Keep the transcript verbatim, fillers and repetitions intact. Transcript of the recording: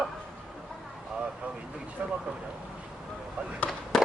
아, 다음에 인덕이 치라고 할까 그냥. 빨리.